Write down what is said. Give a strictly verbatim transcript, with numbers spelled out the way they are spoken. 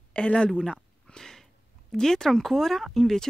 È la luna. Dietro ancora invece.